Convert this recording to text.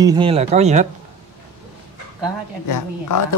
Hay là có gì hết? Có. Dạ, có.